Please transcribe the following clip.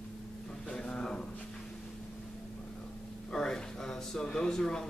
Okay. All right, so those are on